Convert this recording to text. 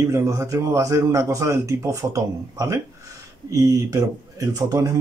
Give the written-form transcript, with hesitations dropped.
En los extremos va a ser una cosa del tipo fotón, ¿vale? Pero el fotón es